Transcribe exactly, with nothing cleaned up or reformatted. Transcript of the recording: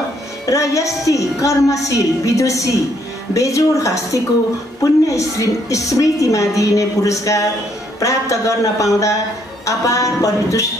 र यस्ती कर्मशील विदुषी बेजोड हस्तीको पुण्य स्मृतिमा दिइने पुरस्कार प्राप्त गर्न पाउँदा अपार परितुष्टि।